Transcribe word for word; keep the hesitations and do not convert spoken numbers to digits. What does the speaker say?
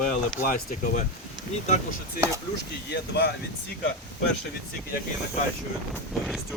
Пластикове. І також у цієї плюшки є два відсіка. Перший відсік, який накачують повністю.